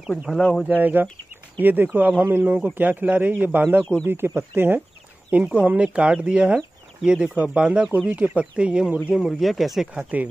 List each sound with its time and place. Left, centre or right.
0.3 s speech: centre
0.7 s a man's voice: right
9.1 s speech: centre
10.1 s a man's voice: centre